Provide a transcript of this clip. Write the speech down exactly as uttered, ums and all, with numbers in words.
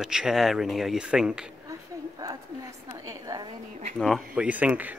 A chair in here, you think? I think, but I don't, that's not it though anyway. No, but you think.